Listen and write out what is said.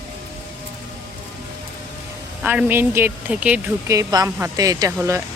আর main gate থেকে ঢুকে বাম হাতে এটা হলো।